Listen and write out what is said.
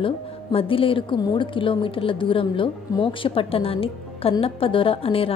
మద్దిలేరుకు 3 కిలోమీటర్ల దూరంలో మోక్ష పట్టణాన్ని కన్నప్ప దొర అనే